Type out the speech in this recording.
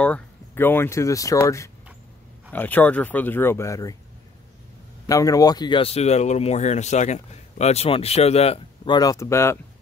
Going to this charger for the drill battery. Now I'm going to walk you guys through that a little more here in a second, but I just wanted to show that right off the bat.